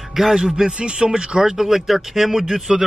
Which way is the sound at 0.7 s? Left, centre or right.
Right.